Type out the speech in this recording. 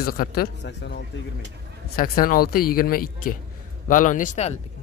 44 86 22. 86 22. Balon nechtalik?